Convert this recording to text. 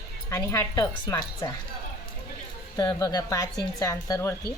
आणि हा टक्स मागचा. तर बघा, 5 इंच अंतरवरती.